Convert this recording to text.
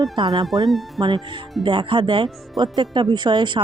টানাপোড়েন মানে দেখা দেয় প্রত্যেকটা বিষয়ে।